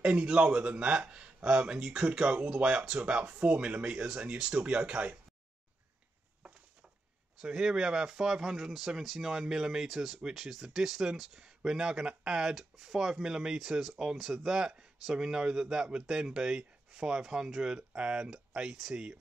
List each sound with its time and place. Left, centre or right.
0.0 s speech: right
7.4 s speech: centre